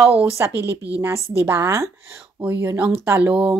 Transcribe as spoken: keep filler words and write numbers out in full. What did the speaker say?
Sa Pilipinas, di ba? O yun ang talong.